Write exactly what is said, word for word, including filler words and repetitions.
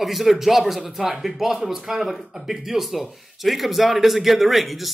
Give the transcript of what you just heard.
of these other jobbers at the time. Big Boss Man was kind of like a big deal still. So he comes out and he doesn't get in the ring. He just